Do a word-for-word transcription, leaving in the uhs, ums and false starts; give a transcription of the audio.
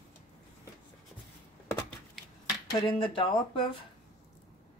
Put in the dollop of